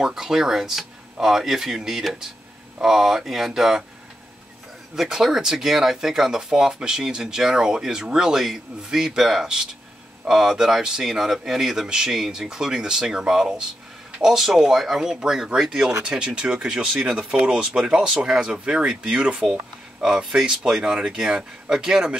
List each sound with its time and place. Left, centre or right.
0.0 s speech: centre
4.9 s speech: centre